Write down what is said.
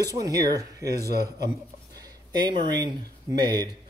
This one here is a Amarine made.